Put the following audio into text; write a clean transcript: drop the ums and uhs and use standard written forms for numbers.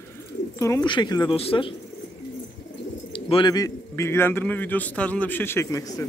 Durum bu şekilde dostlar. Böyle bir bilgilendirme videosu tarzında bir şey çekmek istedim.